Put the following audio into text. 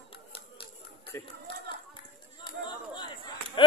Okay.